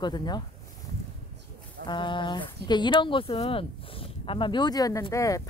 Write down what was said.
거든요. 아, 이게 이런 곳은 아마 묘지였는데.